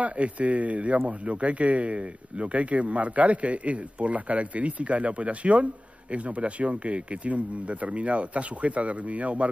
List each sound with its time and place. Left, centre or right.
0.0 s a man's voice: right